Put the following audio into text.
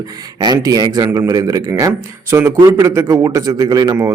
Anti ஆக்சிடென்ட்கள் நிறைந்திருக்குங்க. So இந்த குறிப்பிடத்தக்க ஊட்டச்சத்துக்களை நம்ம